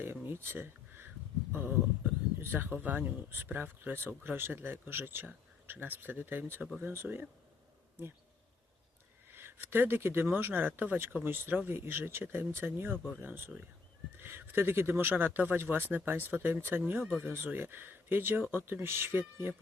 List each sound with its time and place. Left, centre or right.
0.0 s a sound: right
2.4 s speech: right
9.3 s speech: right